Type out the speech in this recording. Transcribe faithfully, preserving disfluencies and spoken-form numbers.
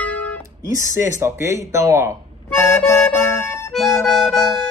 Em sexta, ok? Então, ó.